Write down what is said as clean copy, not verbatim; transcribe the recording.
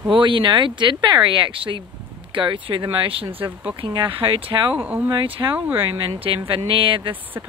Well, you know, did Barry actually go through the motions of booking a hotel or motel room in Denver near this